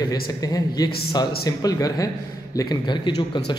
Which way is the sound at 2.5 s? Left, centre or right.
Left.